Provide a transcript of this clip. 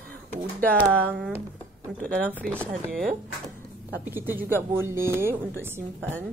Udang untuk dalam fridge saja. Tapi kita juga boleh untuk simpan.